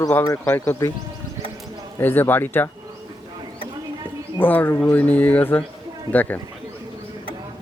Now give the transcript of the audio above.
ভাবে ক্ষয়ক্ষতি। এই যে বাড়িটা ঘর নিয়ে গেছে, দেখেন।